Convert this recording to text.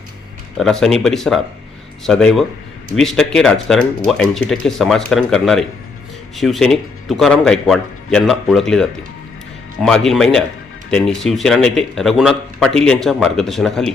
रसायनी परिसरात सदैव 20% राजकारण व 80% समाजकारण करणारे शिवसैनिक तुकाराम गायकवाड यांना ओळखले जाते. मागील महिन्यात त्यांनी शिवसेना नेते रघुनाथ पाटील यांच्या मार्गदर्शनाखाली.